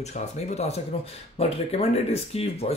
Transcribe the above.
कुछ खास नहीं बता सक रहा हूँ, बट रिकमेंडेड इसकी वॉइस।